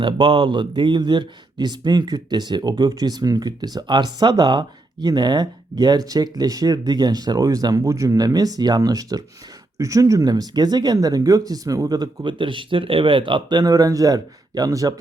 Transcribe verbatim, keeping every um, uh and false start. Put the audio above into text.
Bağlı değildir. Cismin kütlesi, o gök cisminin kütlesi artsa da yine gerçekleşirdi gençler. O yüzden bu cümlemiz yanlıştır. Üçüncü cümlemiz, gezegenlerin gök cismi uyguladığı kuvvetler eşittir. Evet, atlayan öğrenciler yanlış yaptı.